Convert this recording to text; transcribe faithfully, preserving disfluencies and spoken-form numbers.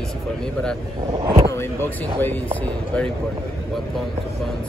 Easy for me, but I, you know, in boxing, weight is uh, very important. One pound, two pounds.